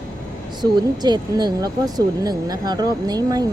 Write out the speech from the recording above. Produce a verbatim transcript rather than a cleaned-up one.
ศูนย์เจ็ดหนึ่งแล้วก็ศูนย์หนึ่งนะคะ รอบนี้ไม่